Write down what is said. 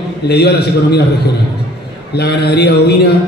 Le dio a las economías regionales. La ganadería ovina.